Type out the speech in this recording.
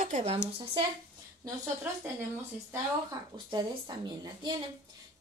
Lo que vamos a hacer, nosotros tenemos esta hoja, ustedes también la tienen.